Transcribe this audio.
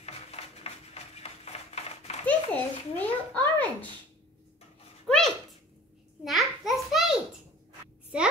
This is real orange. Great! Now let's paint. So